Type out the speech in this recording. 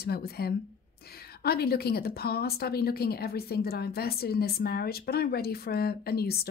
With him. I've been looking at the past. I've been looking at everything that I invested in this marriage, but I'm ready for a new start.